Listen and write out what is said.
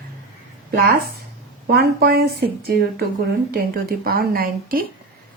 Plus 1.602 গুণন 10 to the power 90।